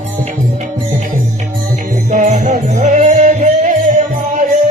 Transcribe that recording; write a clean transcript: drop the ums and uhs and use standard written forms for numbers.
कानन.